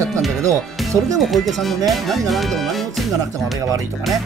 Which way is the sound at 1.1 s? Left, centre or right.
Centre.